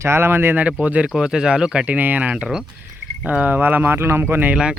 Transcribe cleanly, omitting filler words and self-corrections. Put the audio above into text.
చాలామంది ఏంటంటే పోద్దరికి పోతే చాలు కట్టినాయి అని అంటారు. వాళ్ళ మాటలు నమ్ముకొని ఇలా.